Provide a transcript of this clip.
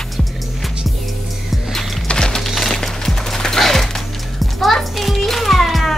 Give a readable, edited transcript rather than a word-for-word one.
First thing we have.